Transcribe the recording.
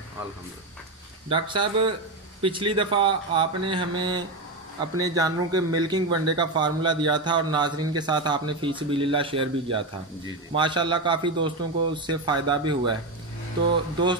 अल्हम्दुलिल्लाह। डॉक्टर साहब, पिछली दफ़ा आपने हमें अपने जानवरों के मिल्किंग वनडे का फार्मूला दिया था और नाजरीन के साथ आपने फ़ी सबीलिल्लाह शेयर भी किया था। जी। माशाअल्लाह काफ़ी दोस्तों को उससे फ़ायदा भी हुआ है। तो दोस्त।